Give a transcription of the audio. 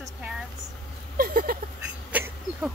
His parents. No.